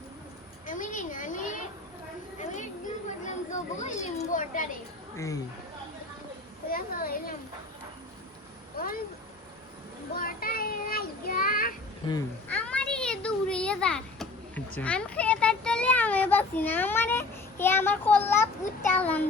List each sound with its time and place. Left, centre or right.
0.7 s children playing: left
2.4 s a sound: left
3.2 s speech: left
5.1 s speech: centre
6.7 s speech: left
8.8 s speech: left
10.2 s child singing: left
12.0 s a sound: centre
14.8 s a child's voice: centre
18.9 s child singing: centre